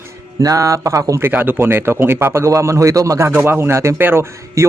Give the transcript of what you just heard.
Napakakomplikado po nito. Kung ipapagawa man ho ito, magagawa ho natin. Pero yung